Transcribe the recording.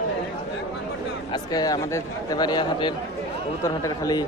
আজকে আমাদের তেবাড়িয়া হাটের কবুতর হাটের খালি।